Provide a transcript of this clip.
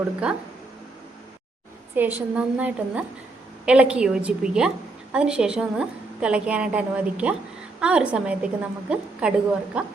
കൊടുക്കുക. ശേഷം നന്നായിട്ടൊന്ന് ഇളക്കി യോജിപ്പിക്കുക. അതിനുശേഷം ഒന്ന് തിളയ്ക്കാനായിട്ട് അനുവദിക്കുക. ആ ഒരു സമയത്തേക്ക് നമുക്ക് കടുക് വറുക്കാം.